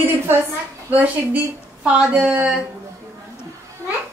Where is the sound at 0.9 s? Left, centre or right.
Centre.